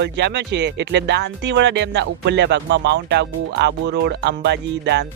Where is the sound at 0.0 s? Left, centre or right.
Right.